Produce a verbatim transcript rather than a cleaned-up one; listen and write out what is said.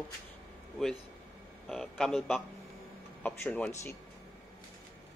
With uh, camelback option one seat.